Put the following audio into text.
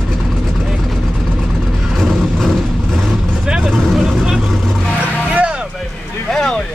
7, 27. Yeah, baby. Hell yeah.